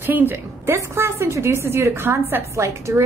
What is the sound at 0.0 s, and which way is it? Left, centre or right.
A woman's voice, right.